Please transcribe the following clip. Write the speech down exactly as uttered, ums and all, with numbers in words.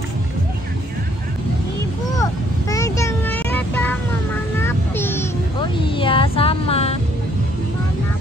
Ibu, jangan sama mana pink. Oh iya, sama. Mana?